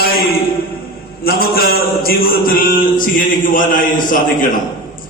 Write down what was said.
നമുക്ക് ജീവിതത്തിൽ സ്വീകരിക്കുവാനായി സാധിക്കണം.